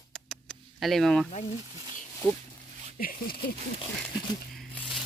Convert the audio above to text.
Allez, maman. Magnifique. Coupe.